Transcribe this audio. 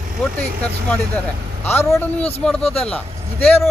ಕೋಟಿ ಖರ್ಚು ಮಾಡಿದ್ದಾರೆ. ಆ ರೋಡನ್ನು ಯೂಸ್ ಮಾಡ್ಬೋದಲ್ಲ, ಇದೇ ರೋಡ್.